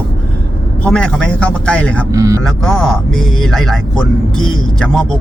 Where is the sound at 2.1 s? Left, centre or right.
Centre.